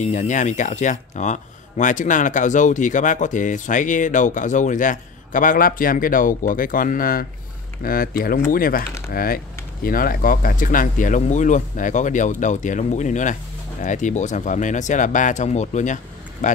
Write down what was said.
Nhấn nha mình cạo cho em. Đó. Ngoài chức năng là cạo râu thì các bác có thể xoáy cái đầu cạo râu này ra. Các bác lắp cho em cái đầu của cái con tỉa lông mũi này vào. Đấy. Thì nó lại có cả chức năng tỉa lông mũi luôn. Đấy, có cái đầu tỉa lông mũi này nữa này. Đấy, thì bộ sản phẩm này nó sẽ là 3 trong 1 luôn nhá. 3.